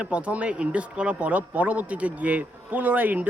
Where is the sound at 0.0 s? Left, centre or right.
Centre.